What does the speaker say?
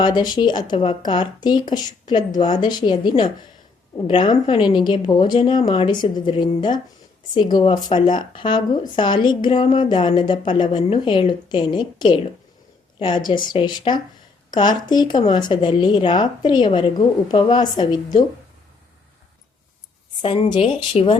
ದ್ವಾದಶಿ ಅಥವಾ ಕಾರ್ತೀಕ ಶುಕ್ಲ ದ್ವಾದಶಿಯ ದಿನ ಬ್ರಾಹ್ಮಣನಿಗೆ ಭೋಜನ ಮಾಡಿಸುವುದರಿಂದ ಸಿಗುವ ಫಲ ಹಾಗೂ ಸಾಲಿಗ್ರಾಮ ದಾನದ ಫಲವನ್ನು ಹೇಳುತ್ತೇನೆ, ಕೇಳು. ರಾಜಶ್ರೇಷ್ಠ, ಕಾರ್ತೀಕ ಮಾಸದಲ್ಲಿ ರಾತ್ರಿಯವರೆಗೂ ಉಪವಾಸವಿದ್ದು ಸಂಜೆ ಶಿವನ.